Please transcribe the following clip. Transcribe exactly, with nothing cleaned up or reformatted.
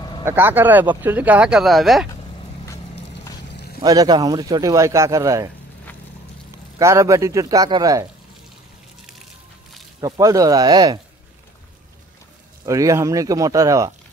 क्या कर रहा है बक्सू जी, क्या कर रहा है बे? और देखा हमारी छोटी भाई क्या कर रहा है, क्या रहा बेटी चुट क्या कर रहा है, चप्पल धो रहा है। और ये हमने के मोटर है।